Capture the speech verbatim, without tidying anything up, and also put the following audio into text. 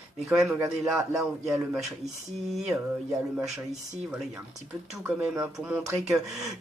Mais quand même, regardez là, là, il y a le machin ici, euh, il y a le machin ici, voilà, il y a un petit peu de tout quand même, hein, pour montrer que,